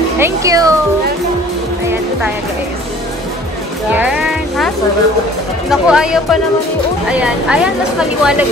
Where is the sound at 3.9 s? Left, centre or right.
Centre.